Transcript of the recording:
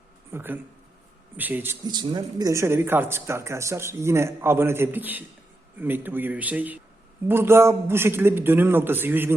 Bakın, bir şey çıktı içinden. Bir de şöyle bir kart çıktı arkadaşlar. Yine abone tebrik mektubu gibi bir şey. Burada bu şekilde bir dönüm noktası 100 bin.